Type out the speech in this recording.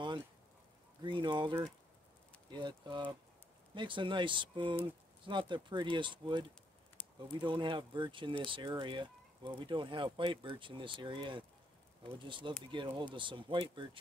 On green alder. It makes a nice spoon. It's not the prettiest wood, but we don't have birch in this area. Well, we don't have white birch in this area. I would just love to get a hold of some white birch.